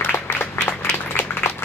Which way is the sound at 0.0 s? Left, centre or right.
Left.